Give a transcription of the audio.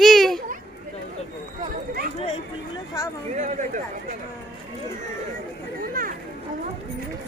কি? এই ফুলগুলো সব।